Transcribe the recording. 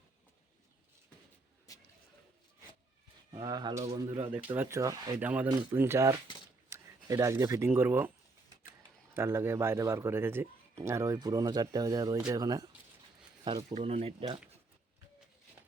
হ্যাঁ হ্যালো বন্ধুরা, দেখতে পাচ্ছ এটা আমাদের নতুন চার, এটা আজকে ফিটিং করব। তার লাগে বাইরে বার করে রেখেছি। আর ওই পুরোনো চারটা ওই রয়েছে ওখানে, আর পুরোনো নেটটা।